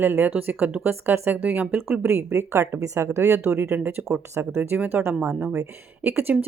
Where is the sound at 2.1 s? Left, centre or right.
Right.